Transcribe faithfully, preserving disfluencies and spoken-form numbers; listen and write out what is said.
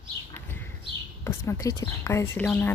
Посмотрите, какая зеленая.